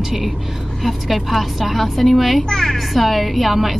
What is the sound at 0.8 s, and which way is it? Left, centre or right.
A woman's voice, centre.